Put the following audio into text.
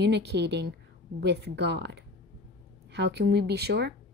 Communicating with God. How can we be sure?